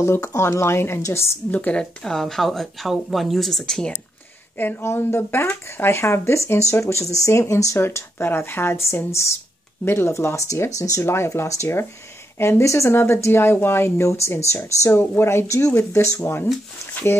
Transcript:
Look online and just look at it, how one uses a TN. And on the back, I have this insert, which is the same insert that I've had since middle of last year, since July of last year. And this is another DIYNotes insert. So what I do with this one is